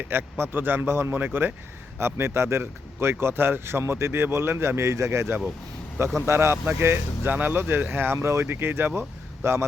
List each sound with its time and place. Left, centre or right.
0.0 s speech: right
2.0 s speech: right